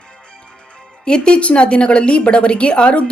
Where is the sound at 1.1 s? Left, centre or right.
Left.